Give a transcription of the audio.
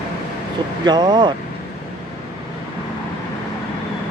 สุดยอด